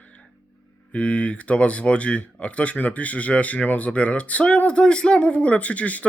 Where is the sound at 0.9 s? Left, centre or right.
Left.